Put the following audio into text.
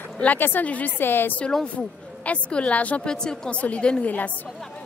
La question du jour, c'est selon vous, est-ce que l'argent peut-il consolider une relation?